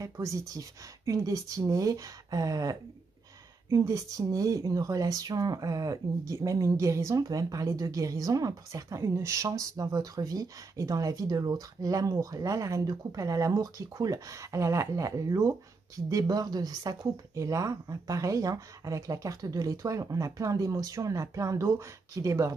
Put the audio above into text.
Positif. Une destinée, une relation, même une guérison, on peut même parler de guérison, hein, pour certains, une chance dans votre vie et dans la vie de l'autre. L'amour, là, la reine de coupe, elle a l'amour qui coule, elle a l'eau qui déborde de sa coupe. Et là, hein, pareil, hein, avec la carte de l'étoile, on a plein d'émotions, on a plein d'eau qui déborde.